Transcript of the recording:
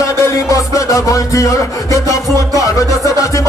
Belly bus blood a going tear. Get a phone call, but you said that him.